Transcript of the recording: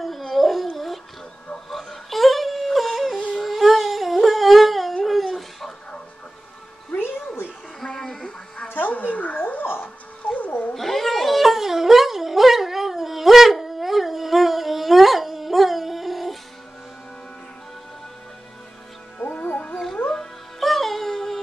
Really? Tell me more.